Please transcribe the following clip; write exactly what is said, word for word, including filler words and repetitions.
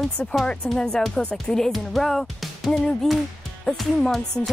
Months apart. Sometimes I would post like three days in a row, and then it would be a few months until